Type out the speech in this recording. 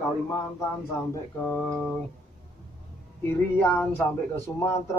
Kalimantan, sampai ke Irian, sampai ke Sumatera.